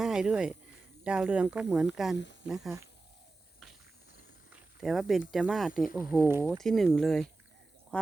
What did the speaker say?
ง่ายด้วย ดาวเรืองก็เหมือนกันนะคะ แต่ว่าเบญจมาศนี่โอ้โหที่หนึ่งเลย